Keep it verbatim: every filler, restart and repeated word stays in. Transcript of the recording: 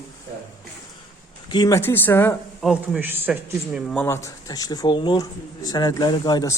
Qiyməti isə altmış səkkiz min manat təklif olunur. Sənədləri qaydasında.